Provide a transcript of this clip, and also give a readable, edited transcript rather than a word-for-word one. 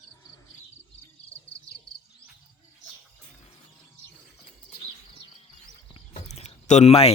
ต้นไม้